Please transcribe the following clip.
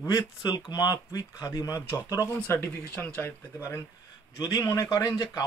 With silk mark, with khadi mark, যত রকম certification চাই পেতে পারেন। যদি মনে করেন যে